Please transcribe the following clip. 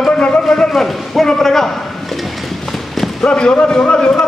Vuelvan, vuelvan, vuelvan, vuelvan para acá. Rápido, rápido, rápido, rápido.